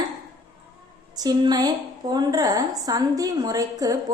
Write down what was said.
சின்மய போன்ற சந்தி முறைக்கு.